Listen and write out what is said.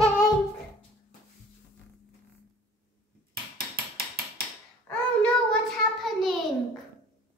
Oh no, what's happening?